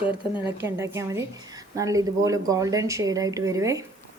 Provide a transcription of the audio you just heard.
ചേർത്തൊന്ന് ഇളക്കി ഉണ്ടാക്കിയാൽ മതി. നല്ല ഇതുപോലെ ഗോൾഡൻ ഷെയ്ഡായിട്ട് വരുവേ.